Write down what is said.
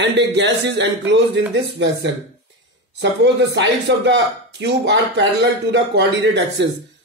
And a gas is enclosed in this vessel. Suppose the sides of the cube are parallel to the coordinate axis.